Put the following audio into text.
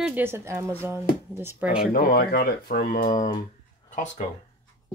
This at Amazon. This pressure cooker. No, I got it from Costco.